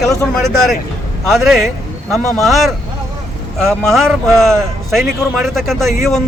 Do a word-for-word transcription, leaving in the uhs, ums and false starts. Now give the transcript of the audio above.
ಕೆಲಸವನ್ನು ಮಾಡಿದ್ದಾರೆ. ಆದರೆ ನಮ್ಮ ಮಹಾರ್ ಆ, ಮಹಾರ್ ಆ, ಸೈನಿಕರು ಮಾಡಿರ್ತಕ್ಕಂಥ ಈ ಒಂದು.